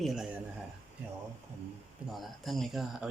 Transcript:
มีอะไรแล้วนะฮะ เดี๋ยวผมไปนอนละ ถ้าไงก็เอา